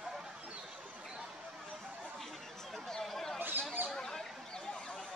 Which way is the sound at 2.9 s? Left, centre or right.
Centre.